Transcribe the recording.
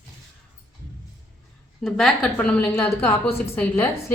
இந்த back cut பண்ணோம் இல்லைங்களா, அதுக்கு ஆப்போசிட் சைடில்.